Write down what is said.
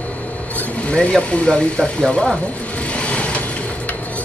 Media pulgadita aquí abajo.